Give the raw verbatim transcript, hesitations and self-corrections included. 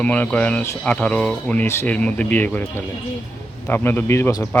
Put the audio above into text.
মনে করেন আঠারো উনিশ এর মধ্যে বিয়ে করে ফেলে। জি। তা আপনি তো বিশ বছর পার।